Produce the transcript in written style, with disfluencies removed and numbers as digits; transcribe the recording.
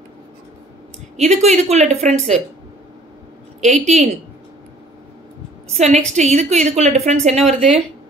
இதுக்கும் இதுக்குள்ள difference 18. So next இதுக்கும் இதுக்குள்ள டிஃப்ரென்ஸ் என்ன வருது?